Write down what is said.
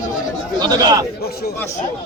কত টাকা?